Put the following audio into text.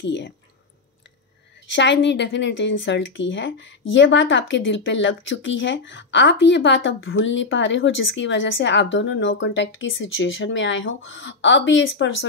की है, शायद नहीं, डेफिनेटली इंसल्ट की है। ये बात आपके दिल पे लग चुकी है, आप ये बात अब भूल नहीं पा रहे हो, जिसकी वजह से आप दोनों नो कॉन्टैक्ट की सिचुएशन में आए हो। अब ये इस पर्सन